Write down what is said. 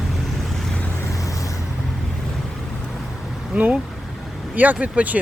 Ну, як відпочинок?